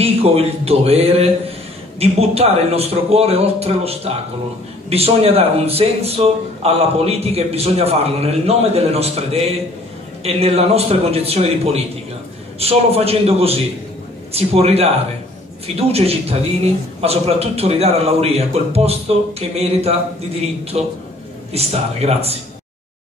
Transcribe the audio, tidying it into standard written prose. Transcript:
Dico il dovere di buttare il nostro cuore oltre l'ostacolo. Bisogna dare un senso alla politica e bisogna farlo nel nome delle nostre idee e nella nostra concezione di politica. Solo facendo così si può ridare fiducia ai cittadini, ma soprattutto ridare a Lauria quel posto che merita di diritto di stare. Grazie.